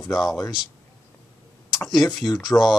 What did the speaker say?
If you draw